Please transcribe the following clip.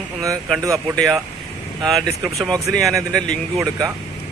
ഒന്ന് കണ്ട് സപ്പോർട്ട് ചെയ്യുക. ഡിസ്ക്രിപ്ഷൻ ബോക്സിൽ ഞാൻ ഇതിന്റെ ലിങ്ക് കൊടുക്കാം.